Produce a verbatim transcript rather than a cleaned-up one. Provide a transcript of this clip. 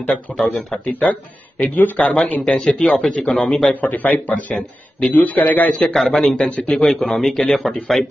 तक, दो हज़ार तीस तक। Reduce carbon intensity of its economy by forty-five percent, reduce करेगा इसके कार्बन इंटेंसिटी को इकोनॉमी के लिए पैंतालीस।